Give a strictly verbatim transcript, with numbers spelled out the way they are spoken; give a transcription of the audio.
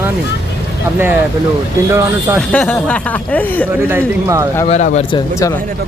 નહીં, આપણે પેલું ટિંડોળાનું શાક બધું ડાયટિંગમાં આવે. હા, બરાબર છે, ચલો.